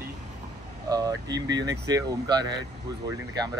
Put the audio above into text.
Team B unique से ओमकार है, who is holding the camera.